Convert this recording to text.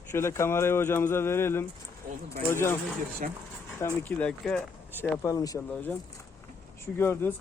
Şöyle kamerayı hocamıza verelim. Oğlum ben Hocam. Gireceğim. Tam 2 dakika şey yapalım inşallah hocam. Şu gördüğünüz.